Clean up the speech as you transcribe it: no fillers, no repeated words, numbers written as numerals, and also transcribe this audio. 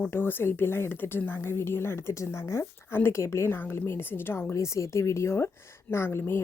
Photo செல்ஃபிலாம் எடுத்துகிட்டு இருந்தாங்க, வீடியோலாம் எடுத்துகிட்டு இருந்தாங்க. அந்த கேப்லேயே நாங்களுமே என்ன செஞ்சிட்டோம், அவங்களையும் சேர்த்து வீடியோ நாங்களுமே.